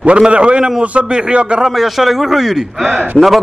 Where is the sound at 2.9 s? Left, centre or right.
Right.